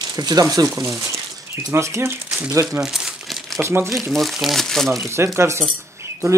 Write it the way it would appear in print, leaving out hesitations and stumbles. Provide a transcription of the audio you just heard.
Короче, дам ссылку на эти носки. Обязательно посмотрите, может, кому понадобится. Это, кажется, то ли